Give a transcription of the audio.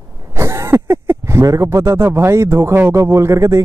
मेरे को पता था भाई धोखा होगा बोल करके। देख।